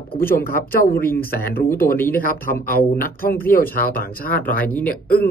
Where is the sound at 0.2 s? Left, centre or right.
Left.